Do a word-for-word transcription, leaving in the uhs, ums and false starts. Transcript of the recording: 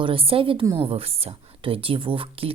Порося відмовився. Тоді вовк кілька.